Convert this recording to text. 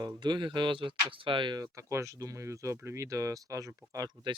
В других розвитках сфері також, думаю, зроблю відео, розкажу, покажу десь.